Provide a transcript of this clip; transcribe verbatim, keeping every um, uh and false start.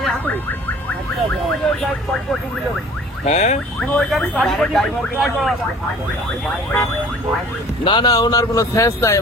হ্যাঁ, না না, ওনার কোনো সেন্স নাই।